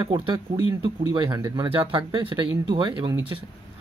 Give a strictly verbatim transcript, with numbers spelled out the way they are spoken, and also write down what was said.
করতে হয় কুড়ি ইন্টু কুড়ি বাই হান্ড্রেড, মানে যা থাকবে সেটা ইন্টু হয় এবং নিচে।